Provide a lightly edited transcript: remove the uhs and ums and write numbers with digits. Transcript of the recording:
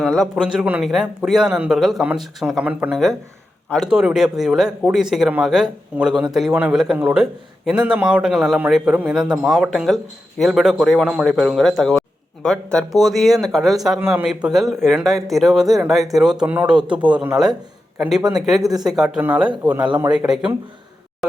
நல்லா புரிஞ்சிருக்கும்னு நினைக்கிறேன். புரியாத நண்பர்கள் கமெண்ட் செக்ஷனில் கமெண்ட் பண்ணுங்கள். அடுத்த ஒரு வீடியோ பதிவில் கூடிய சீக்கிரமாக உங்களுக்கு வந்து தெளிவான விளக்கங்களோடு எந்தெந்த மாவட்டங்கள் நல்ல மழை பெறும், எந்தெந்த மாவட்டங்கள் இயல்பைவிட குறைவான மழை பெறுங்கிற தகவல். பட் தற்போதைய இந்த கடல் சார்ந்த அமைப்புகள் 2020 2021ஓடு ஒத்து போகிறதுனால கண்டிப்பாக இந்த கிழக்கு திசை காற்றுனால ஒரு நல்ல மழை கிடைக்கும்.